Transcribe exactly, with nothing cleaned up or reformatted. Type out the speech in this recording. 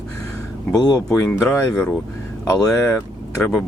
Було по індрайверу, але треба.